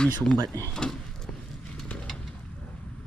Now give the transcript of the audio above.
Ni sumbat ni.